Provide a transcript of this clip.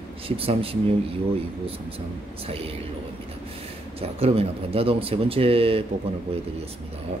13, 16, 25, 29, 33, 41로입니다. 자, 그러면 반자동 세 번째 복권을 보여드리겠습니다.